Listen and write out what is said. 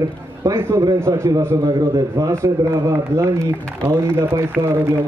Państwo wręczacie waszą nagrodę, wasze brawa dla nich, a oni dla Państwa robią.